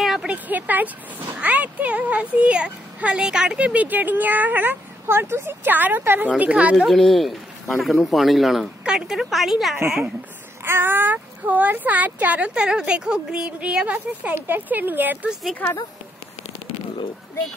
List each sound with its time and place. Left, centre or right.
0.0 s a sound: centre
0.3 s speech: right
6.9 s speech: centre
10.6 s speech: right
15.6 s speech: centre